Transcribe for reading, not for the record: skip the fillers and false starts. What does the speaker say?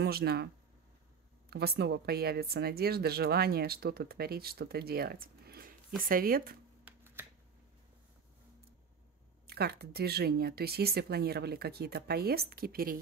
Возможно, у вас снова появится надежда, желание что-то творить, что-то делать. И совет. Карта движения. То есть, если планировали какие-то поездки, переезды,